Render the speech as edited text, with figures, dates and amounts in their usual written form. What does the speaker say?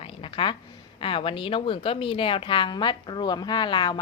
นะคะ วันนี้น้องวึงก็มีแนวทางมัดรวม5ลาว